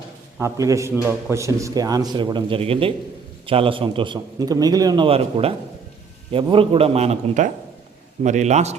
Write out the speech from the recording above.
అప్లికేషన్లో క్వశ్చన్స్కి ఆన్సర్ ఇవ్వడం జరిగింది. చాలా సంతోషం. ఇంకా మిగిలి ఉన్నవారు కూడా ఎవరు కూడా మానకుండా మరి లాస్ట్.